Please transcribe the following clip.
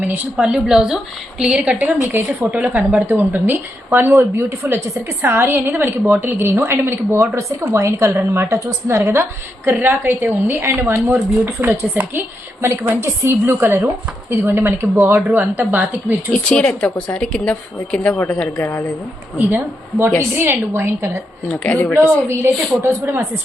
Combination. పళ్ళు, blouse clear cut గా మీకైతే ఫోటోలో కనబడుతూ ఉంటుంది. One more beautiful వచ్చేసరికి సారీ అనేది మనకి bottle green and మనకి బార్డర్ వచ్చేసరికి వైన్ కలర్ అనమాట. చూస్తున్నారు కదా, క్రాక్ అయితే ఉంది. And one more beautiful వచ్చేసరికి మనకి మంచి sea blue colour. ఇదిగోండి, మనకి బార్డర్ అంతా బాతిక్ మీరు చూసుకోవచ్చు. ఈ చీర ఎత్త ఒకసారి. కింద ఫోటో సరిగ్గా రాలేదు. ఇదా? Bottle green and wine colour. Okay, అది లో వీలైతే ఫొటోస్ కూడా మా సిస్టర్.